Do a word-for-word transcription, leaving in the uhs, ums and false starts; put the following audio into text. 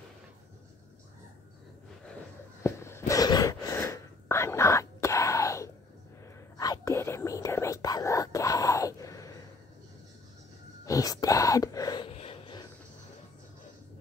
I'm not gay. I didn't mean to make that look gay. He's dead.